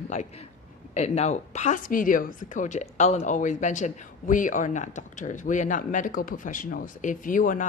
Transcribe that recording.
Like in our past videos, Coach Ellen always mentioned, we are not doctors. We are not medical professionals. If you are not